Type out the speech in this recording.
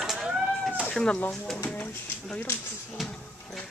Trim the long one, right? No, you don't see.